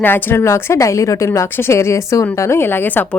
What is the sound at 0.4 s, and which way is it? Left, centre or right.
A woman's voice, left.